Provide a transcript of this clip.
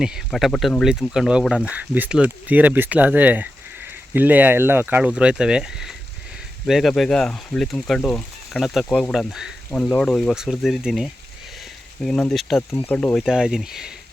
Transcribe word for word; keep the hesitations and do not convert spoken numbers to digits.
ಪಟ ಪಟನ ಉಳ್ಳಿ ತುಂಬ್ಕೊಂಡು ಹೋಗ್ಬಿಡೋಣ. ಬಿಸಿಲು ತೀರ ಬಿಸಿಲಾದರೆ ಇಲ್ಲೇ ಎಲ್ಲ ಕಾಳು ಉದುರೋಯ್ತವೆ. ಬೇಗ ಬೇಗ ಉಳ್ಳಿ ತುಂಬ್ಕೊಂಡು ಕಣತಕ್ಕೆ ಹೋಗ್ಬಿಡೋಣ. ಒಂದು ಲೋಡು ಇವಾಗ ಸುರಿದಿದ್ದೀನಿ, ಇನ್ನೊಂದಿಷ್ಟು ತುಂಬ್ಕೊಂಡು ಹೋಯ್ತಾ ಇದ್ದೀನಿ.